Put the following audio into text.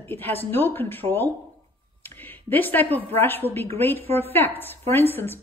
It has no control. This type of brush will be great for effects. For instance,